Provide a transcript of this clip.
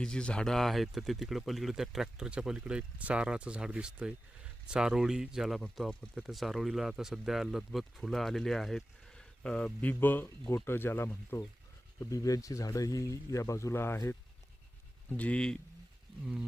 ही जी झाडं आहेत तर ते तिकडं पलीकडे त्या ट्रॅक्टरच्या पलीकडे एक चाराचं झाड दिसतंय, चारोळी ज्याला म्हणतो आपण. तर त्या चारोळीला आता सध्या लदबद फुलं आलेली आहेत. बिब गोटं ज्याला म्हणतो, तर बिब्यांची झाडंही या बाजूला आहेत जी.